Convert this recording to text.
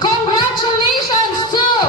Congratulations to